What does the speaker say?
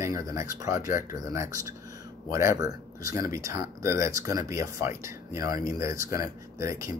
Or the next project or the next whatever, there's going to be time that's going to be a fight. You know what I mean? That it can